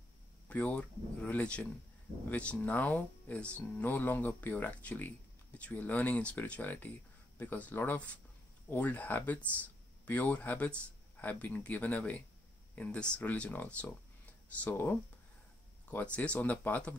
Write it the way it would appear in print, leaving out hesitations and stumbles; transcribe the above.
Pure religion, which now is no longer pure actually, which we are learning in spirituality, because a lot of old habits, pure habits, have been given away in this religion also. So God says, on the path of